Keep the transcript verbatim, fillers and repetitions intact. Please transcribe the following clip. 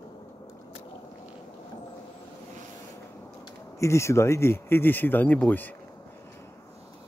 Иди сюда, иди, иди сюда, не бойся.